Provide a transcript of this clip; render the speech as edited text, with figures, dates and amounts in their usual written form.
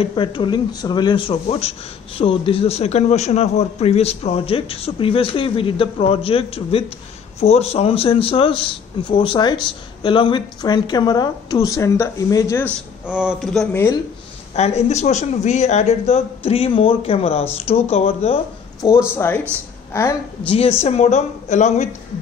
Patrolling surveillance robots. So this is the second version of our previous project. So previously we did the project with 4 sound sensors in 4 sides along with front camera to send the images through the mail. And in this version we added the 3 more cameras to cover the 4 sides and GSM modem along with